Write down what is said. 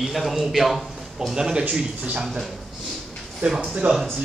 那个目标，我们的那个距离是相等的，对吧？这个很直。